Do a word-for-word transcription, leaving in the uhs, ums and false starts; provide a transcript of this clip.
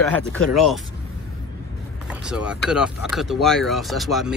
I had to cut it off. So I cut off, I cut the wire off. So that's why I made.